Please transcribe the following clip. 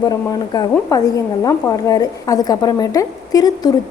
சிவபெருமானுக்காகவும் பதிகங்கள்லாம் பாடுறாரு. அதுக்கப்புறமேட்டு திருத்துருத்தி.